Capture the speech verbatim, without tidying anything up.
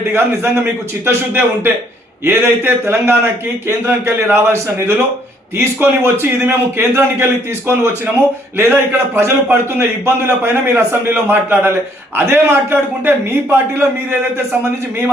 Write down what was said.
గారు, నిజంగా మీకు చిత్తశుద్ధే ఉంటే ఏదైతే తెలంగాణకి కేంద్రానికి వెళ్ళి రావాల్సిన నిధులు తీసుకొని వచ్చి, ఇది మేము కేంద్రానికి వెళ్ళి తీసుకొని వచ్చినాము, లేదా ఇక్కడ ప్రజలు పడుతున్న ఇబ్బందుల పైన మీరు అసెంబ్లీలో మాట్లాడాలి. అదే మాట్లాడుకుంటే మీ పార్టీలో మీరు ఏదైతే సంబంధించి మీ.